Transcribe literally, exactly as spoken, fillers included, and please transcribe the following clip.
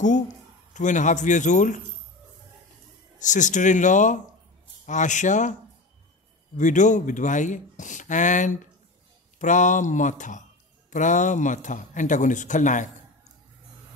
Two and a half years old, sister-in-law Asha, widow, विधवा है ये, and Pramatha, Pramatha, antagonist, Khalnayak.